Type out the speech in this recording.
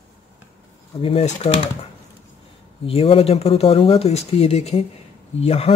अभी मैं इसका ये वाला जंपर उतारूंगा तो इसकी ये देखें यहाँ।